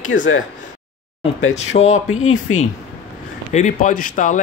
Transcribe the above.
quiser. Um pet shop, enfim. Ele pode estar